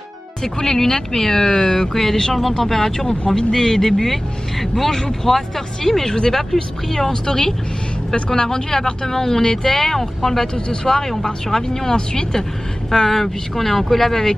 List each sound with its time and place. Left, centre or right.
0.4 s speech: centre
6.0 s speech: left
6.3 s speech: centre
10.5 s speech: left
11.0 s speech: centre
13.1 s speech: centre